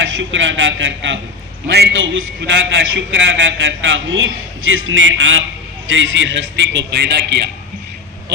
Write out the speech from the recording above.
शुक्र अदा करता हूँ, मैं तो उस खुदा का शुक्र अदा करता हूँ जिसने आप जैसी हस्ती को पैदा किया।